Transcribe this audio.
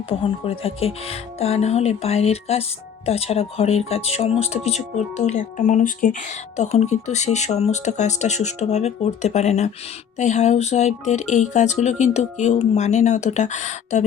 বহন করে থাকে। তা না হলে বাইরের কাজ, তাছাড়া ঘরের কাজ সমস্ত কিছু করতে হলে একটা মানুষকে তখন কিন্তু সে সমস্ত কাজটা সুষ্ঠুভাবে করতে পারে না। তাই হাউসওয়াইফদের এই কাজগুলো কিন্তু কেউ মানে না অতটা। তবে।